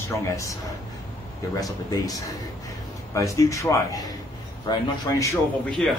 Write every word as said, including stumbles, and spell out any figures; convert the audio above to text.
Strong as the rest of the days. But I still try, right? I'm not trying to show off over here.